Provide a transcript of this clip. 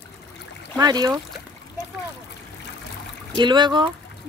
Mario. De fuego. Y luego.